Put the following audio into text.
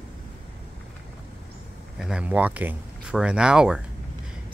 And I'm walking for an hour.